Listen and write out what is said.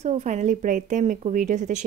so finally ఇప్పుడైతే మీకు videos అయితే